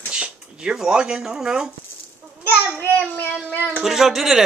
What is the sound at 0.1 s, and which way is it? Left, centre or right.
Speech, centre.